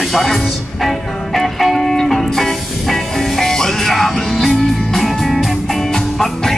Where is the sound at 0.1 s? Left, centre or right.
Centre.